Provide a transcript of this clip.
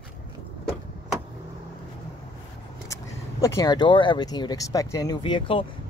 Looking at our door, everything you'd expect in a new vehicle.